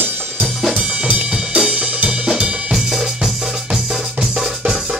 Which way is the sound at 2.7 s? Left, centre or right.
Centre.